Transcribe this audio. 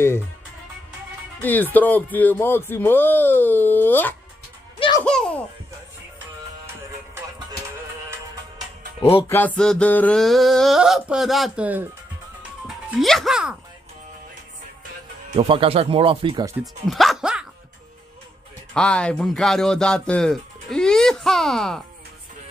Distracție maximă! O casă de răpădată! Ia! Eu fac așa cum o lua frica, știți? Hai, mâncare odată! Iha!